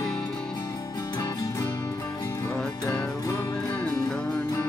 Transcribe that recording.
But that woman done.